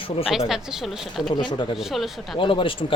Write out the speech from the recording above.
Price থাকছে 1600 টাকা। 1600 টাকা করে। 1600 টাকা। All over stone.